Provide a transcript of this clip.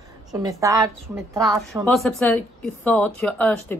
Shumë i thartë, shumë i trashë, shumë. Po sepse i thotë që është i.